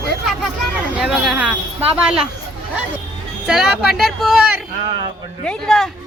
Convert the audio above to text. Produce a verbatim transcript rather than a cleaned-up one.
हे बघा, हा बाबा आला. चला पंढरपूर. इकडं.